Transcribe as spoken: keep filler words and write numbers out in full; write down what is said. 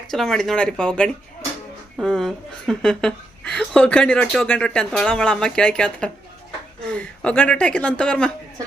ಚಲೋ ಮಾಡಿದ್ ನೋಡರಿಪ್ಪ ಒಗ್ಗರಣೆ. ಹ್ಞೂ, ಒಗ್ಗರಣೆ ರೊಟ್ಟಿ, ಒಗ್ಗರಣೆ ರೊಟ್ಟಿ ಅಂತ ಒಳ ಒಳ ಅಮ್ಮ ಕೇಳಿ ಕೇಳ್ತಾರ. ಒಗ್ಗರಣೆ ರೊಟ್ಟಿ ಹಾಕಿಲ್ಲ ಅಂತ ತಗೋರ್ಮ.